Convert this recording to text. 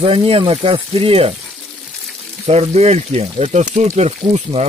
Казане на костре сардельки. Это супер вкусно.